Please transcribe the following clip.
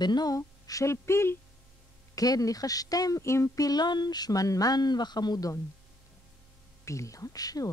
בנו של פיל. כן, ניחשתם, עם פילון שמנמן וחמודון. פילון.